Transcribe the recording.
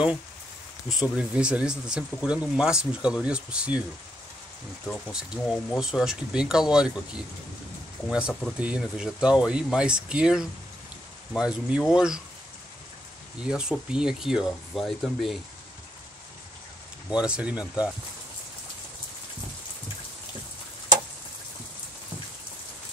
O sobrevivencialista está sempre procurando o máximo de calorias possível. Então eu consegui um almoço, eu acho que bem calórico aqui. Com essa proteína vegetal aí, mais queijo, mais o miojo e a sopinha aqui, ó, vai também. Bora se alimentar.